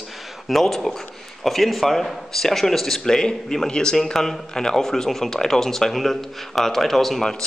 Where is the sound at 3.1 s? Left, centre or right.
Centre.